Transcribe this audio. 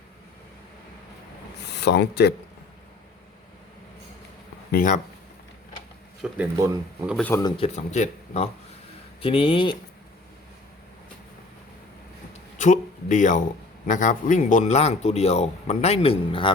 27นี่ครับ ชุดเด่นบนมันก็ไปชน1727เนาะ ทีนี้ ชุดเดียวนะครับ วิ่งบนล่างตัวเดียวมันได้1นะครับ